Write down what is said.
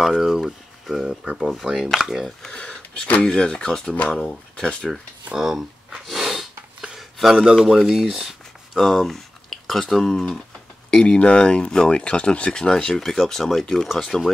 With the purple and flames. Yeah, I'm just gonna use it as a custom model tester. Found another one of these custom 89, no wait, custom 69 Chevy pickups. I might do a custom with.